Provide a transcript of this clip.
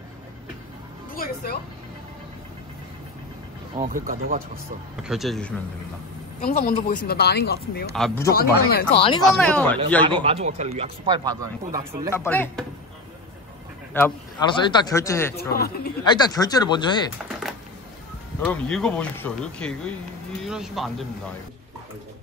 누가 이겼어요? 그러니까 너가 졌어. 결제해 주시면 됩니다. 영상 먼저 보겠습니다. 나 아닌 것 같은데요? 아, 무조건 말해. 저 아니잖아요. 저 아니잖아요. 야, 이거 맞아 어떻게 할래? 약속 빨리 받아. 나 줄래? 아, 빨리. 네. 야, 알았어. 일단 결제해. 그러면. 아, 일단 결제를 먼저 해. 여러분 읽어보십시오. 이렇게 이러시면 안 됩니다.